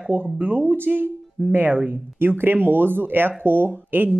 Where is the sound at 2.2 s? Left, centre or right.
Right.